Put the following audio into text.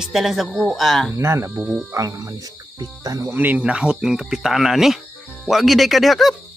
Lang sa kuha. Na nabuang naman ni sa kapitan. Wa man ni nahot ning kapitana ni. Wa gid ka diha, Kap.